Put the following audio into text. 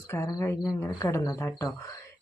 നിസ്കാരം കഴിഞ്ഞ് അങ്ങനെ കിടന്നതാട്ടോ.